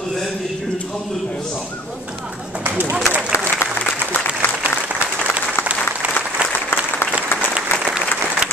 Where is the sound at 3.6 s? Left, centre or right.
Left.